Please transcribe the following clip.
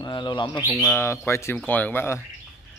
Lâu lắm rồi không quay chim koi rồi các bác ơi.